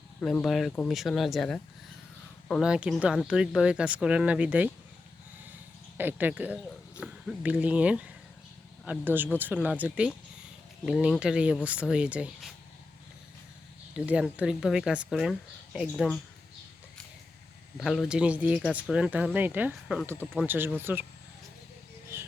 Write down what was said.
Member commissioner যারা, ওনারা কিন্তু আন্তরিকভাবে কাজ করেন না বিধায় একটা বিল্ডিংয়ের 8-10 বছর না যেতেই বিল্ডিংটার এই অবস্থা হয়ে যায়। যদি আন্তরিকভাবে কাজ করেন, একদম ভালো জিনিস দিয়ে কাজ করেন, তাহলে এটা অন্তত 50 বছর।